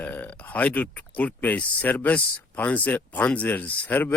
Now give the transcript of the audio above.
Haydut Kurt Bey serbest, Panzer serbest.